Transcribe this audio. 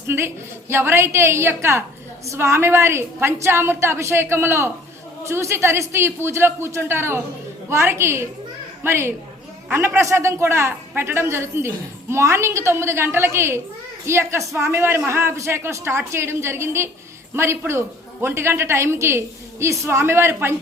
ఎవరైతే ఈ యొక్క స్వామివారి పంచామృత అభిషేకంలో చూసి తరిస్తూ ఈ పూజలో కూర్చుంటారో వారికి మరి అన్నప్రసాదం కూడా పెట్టడం జరుగుతుంది. మార్నింగ్ 9 గంటలకి ఈ యొక్క స్వామివారి మహా అభిషేకం స్టార్ట్ చేయడం జరిగింది. మరి ఇప్పుడు 1 గంట టైంకి ఈ స్వామివారి.